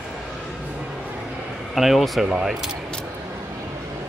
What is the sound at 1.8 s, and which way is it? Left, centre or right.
Speech, centre.